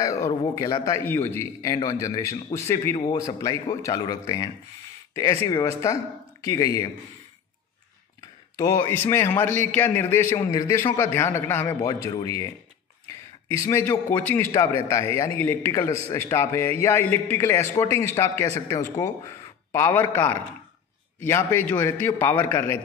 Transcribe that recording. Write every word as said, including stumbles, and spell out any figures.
और वो कहलाता है ई ओ जी, and on generation. उससे फिर वो सप्लाई को चालू रखते हैं। तो ऐसी व्यवस्था की गई है। तो इसमें हमारे लिए क्या निर्देश है, उन निर्देशों का ध्यान रखना हमें बहुत ज़रूरी है। इसमें जो कोचिंग स्टाफ रहता है, यानी कि इलेक्ट्रिकल स्टाफ है या electrical escorting staff कह सकते हैं उसको, पावर कार यहाँ पे जो रहती है पावर कार रहती है।